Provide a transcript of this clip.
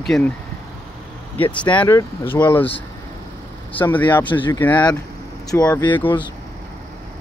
Can get standard, as well as some of the options you can add to our vehicles.